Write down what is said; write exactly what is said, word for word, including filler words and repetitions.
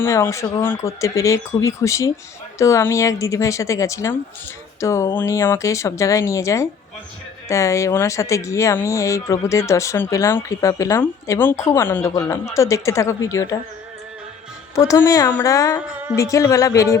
অংশগ্রহণ করতে পেরে খুবই খুশি। তো আমি এক দিদিভাইয়ের সাথে গেছিলাম, তো উনি আমাকে সব জায়গায় নিয়ে যায়। তাই ওনার সাথে গিয়ে আমি এই প্রভুদের দর্শন পেলাম, কৃপা পেলাম এবং খুব আনন্দ করলাম। তো দেখতে থাকো ভিডিওটা। প্রথমে আমরা বিকেলবেলা বেরিয়ে।